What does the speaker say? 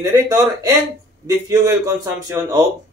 Generator and the fuel consumption of